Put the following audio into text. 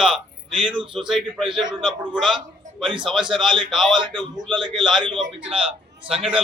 నేను society president ఉన్నప్పుడు కూడా మరి సమస్య రాలే. కావాలంటే ఊర్లకే లారీలు పంపించిన సంఘటనలు.